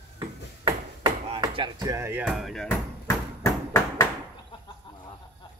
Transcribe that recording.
Lancar jaya ya. Malah.